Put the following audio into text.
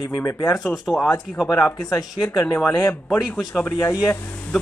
TV में। प्यार दोस्तों, आज की खबर आपके साथ शेयर करने वाले हैं। बड़ी खुशखबरी आई है।